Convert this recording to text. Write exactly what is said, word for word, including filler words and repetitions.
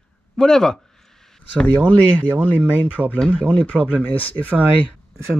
Whatever. So the only the only main problem, the only problem is if I if I